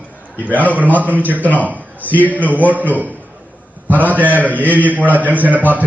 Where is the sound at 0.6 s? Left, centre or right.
Right.